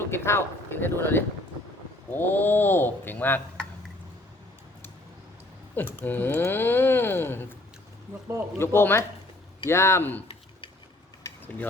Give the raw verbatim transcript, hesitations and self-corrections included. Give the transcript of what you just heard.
กินข้าว กินให้ดูหน่อยดิ โอ้ เก่งมาก อื้อหือ ยกโป้ ยกโป้ไหม ย่ำสุดยอด.